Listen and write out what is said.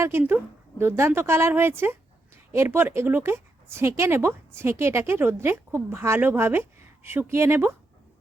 কিন্তু দুর্দান্ত কালার হয়েছে। এরপর এগুলোকে ছেঁকে নেব। ছেঁকে এটাকে রোদ্রে খুব ভালোভাবে শুকিয়ে নেব।